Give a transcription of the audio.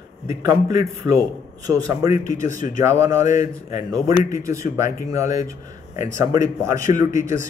The complete flow. So somebody teaches you Java knowledge and nobody teaches you banking knowledge, and somebody partially teaches